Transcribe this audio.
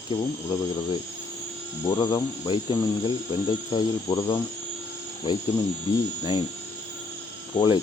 உதவுகிறது. புரதம், வைட்டமின்கள். வெண்டைக்காயில் புரதம், vitamin B9, folate.